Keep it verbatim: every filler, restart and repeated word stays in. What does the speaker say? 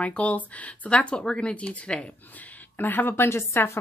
My goals. So that's what we're gonna do today. And I have a bunch of stuff.